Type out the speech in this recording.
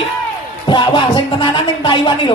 Dakwah sing tenanan ning Taiwan iki lho.